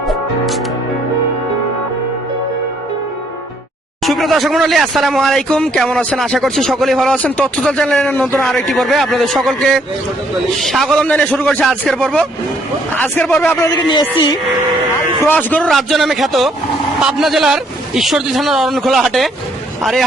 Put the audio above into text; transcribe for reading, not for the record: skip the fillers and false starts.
সুপ্রিয় দর্শক মন্ডলী, আসসালামু আলাইকুম। কেমন আছেন? আশা করছি সকলেই ভালো আছেন। তথ্যজাল চ্যানেলের নতুন আরো একটি পর্বে আপনাদের সকলকে স্বাগতম জানিয়ে শুরু করছি আজকের পর্ব। আজকের পর্বে আপনাদেরকে নিয়ে এসেছি ক্রস গরুর রাজ্য নামে খ্যাত পাবনা জেলার ঈশ্বরদী থানার অরণখোলা হাটে। আর এই